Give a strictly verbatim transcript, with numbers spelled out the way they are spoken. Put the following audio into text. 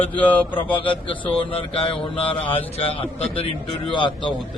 प्रभागात कसं होणार, काय होणार, आज काय, आत्ता तर इंटरव्ह्यू आता होत.